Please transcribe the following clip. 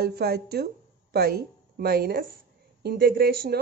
Alpha to pi minus integration.